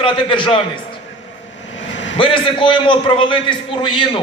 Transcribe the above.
Втратити державність. Ми ризикуємо провалитись у руїну.